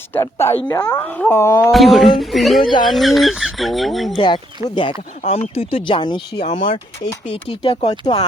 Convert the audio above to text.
তাই না? হ্যাঁ, তুইও জানিস। দেখ তো দেখ, তুই তো জানিসই আমার এই পেটিটা কত।